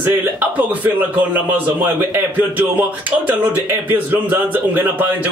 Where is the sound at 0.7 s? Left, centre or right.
Right.